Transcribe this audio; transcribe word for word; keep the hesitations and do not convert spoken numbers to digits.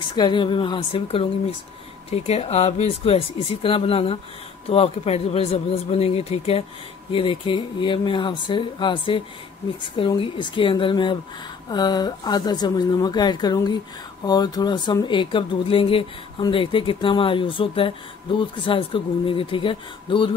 Mix कर रही हूँ, अभी मैं हाथ से भी करूँगी मिक्स, ठीक है। आप भी इसको इसी तरह बनाना तो आपके पैटीज बड़े ज़बरदस्त बनेंगे, ठीक है। ये देखें, ये मैं हाथ से हाथ से मिक्स करूँगी। इसके अंदर मैं अब आधा चम्मच नमक ऐड करूँगी और थोड़ा सा हम एक कप दूध लेंगे। हम देखते हैं कितना हमारा यूज़ होता है। दूध के साथ इसको गूंदेंगे, ठीक है। दूध।